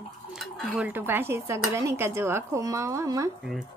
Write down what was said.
Bulto basi sa gura ni kadyo ako mawa ma.